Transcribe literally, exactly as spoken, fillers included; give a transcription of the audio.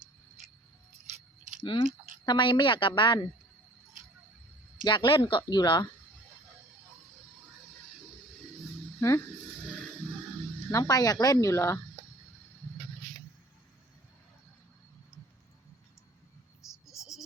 อืมทำไมไม่อยากกลับบ้าน อยากเล่นก็อยู่เหรอ ฮะ น้องปายอยากเล่นอยู่เหรอ